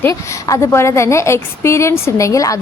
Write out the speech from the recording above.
അതുപോലെ തന്നെ എക്സ്പീരിയൻസ് ഉണ്ടെങ്കിൽ.